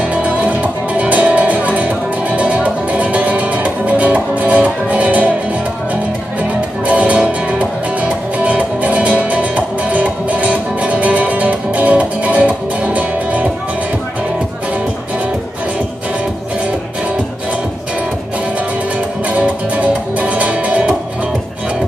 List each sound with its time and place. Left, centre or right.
0.1 s music: right
6.9 s music: right
19.3 s music: right